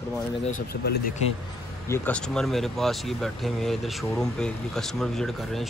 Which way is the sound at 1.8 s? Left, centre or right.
Centre.